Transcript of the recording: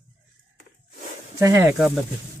จะแห่ก็แบบ